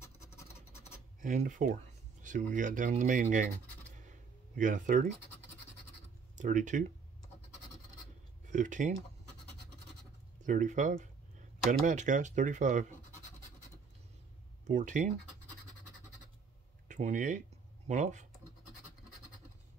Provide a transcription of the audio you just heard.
And a 4. See what we got down in the main game. We got a 30, 32, 15, 35. Got a match, guys. 35, 14, 28, one off.